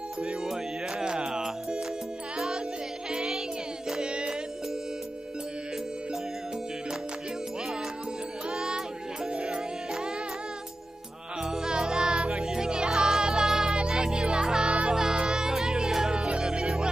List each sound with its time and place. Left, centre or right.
0.5 s music: centre
8.5 s music: centre
9.3 s music: right
11.4 s music: centre